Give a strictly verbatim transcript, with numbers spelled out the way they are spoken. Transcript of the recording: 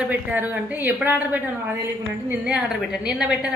పెట్టారు అంటే ఎప్పుడు ఆర్డర్ పెట్టాను నాకు తెలియకుండా అంటే నిన్నే ఆర్డర్ పెట్టాను. నిన్న పెట్టాను.